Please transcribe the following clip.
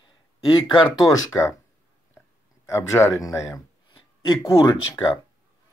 И картошка обжаренная, и курочка.